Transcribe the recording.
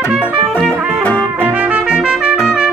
(no speech)